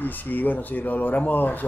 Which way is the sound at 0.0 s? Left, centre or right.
Left.